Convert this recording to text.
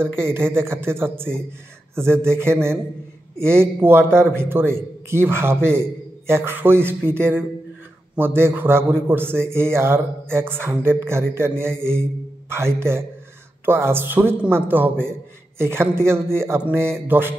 আপনাদেরকে এটাই দেখাতে চাচ্ছি যে দেখে নেন এই কুয়াটার ভিতরে কিভাবে 100 স্পিডের মধ্যে ঘোরাঘুরি করছে এই RX 100 গাড়িটা নিয়ে এই ভাইটা। তো আচরিত মানতে হবে, এখান থেকে যদি আপনি 10।